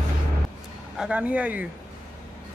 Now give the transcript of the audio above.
I can hear you.